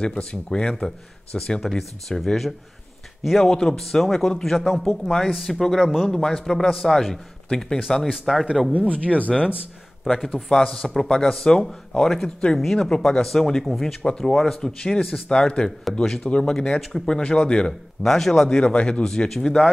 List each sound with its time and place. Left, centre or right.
0.0 s a man's voice: centre
6.0 s speech: centre
7.8 s a man's voice: centre
8.7 s speech: left
10.0 s a man's voice: centre
10.3 s a man's voice: centre
18.6 s speech: left
19.0 s a man's voice: centre